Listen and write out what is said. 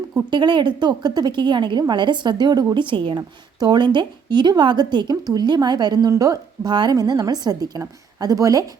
കുട്ടികളെ എടുത്ത് ഒക്കത്ത് വെക്കുകയാണെങ്കിലും വളരെ ശ്രദ്ധയോടുകൂടി ചെയ്യണം. തോളിന്റെ ഇരുഭാഗത്തേക്കും തുല്യമായി വരുന്നുണ്ടോ ഭാരമെന്ന് നമ്മൾ ശ്രദ്ധിക്കണം. അതുപോലെ